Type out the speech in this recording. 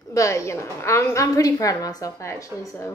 But, you know, I'm pretty proud of myself, actually, so.